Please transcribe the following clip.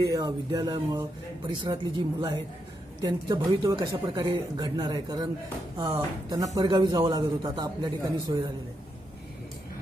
विद्यालयामुळं परिसरातली जी मुलं आहेत त्यांचं भवितव्य कशा प्रकारे घडणार आहे? कारण त्यांना परगावी जावं लागत होतं, आता आपल्या ठिकाणी सोय झालेली आहे.